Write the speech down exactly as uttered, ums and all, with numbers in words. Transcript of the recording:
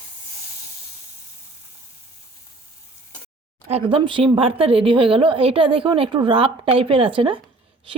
একদম শিম ভর্তা রেডি হয়ে গেল। এইটা দেখুন একটু রাফ টাইপের আছে না?